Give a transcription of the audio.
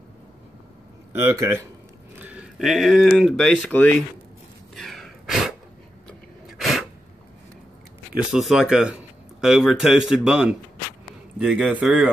Okay. And basically, just looks like a over toasted bun. Did it go through?